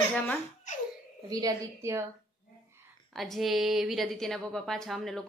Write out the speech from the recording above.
મજામાં? વીરાદિત્ય, આજે વીરાદિત્યના પપ્પા પાછા અમને લોકો.